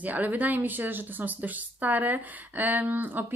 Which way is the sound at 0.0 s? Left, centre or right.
Right.